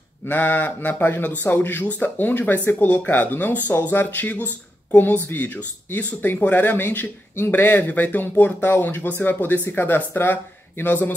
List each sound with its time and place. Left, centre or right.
0.3 s speech: left